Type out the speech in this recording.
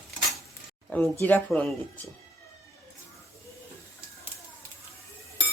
আমি জিরা ফোড়ন দিচ্ছি।